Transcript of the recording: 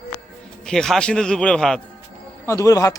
খেয়ে খাসনি তো দুপুরে ভাত? দুপুরে ভাত।